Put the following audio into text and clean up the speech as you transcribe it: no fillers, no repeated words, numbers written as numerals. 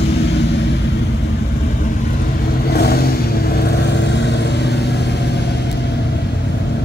(no speech)